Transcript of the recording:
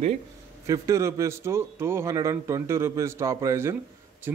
₹50 to ₹220 top price in.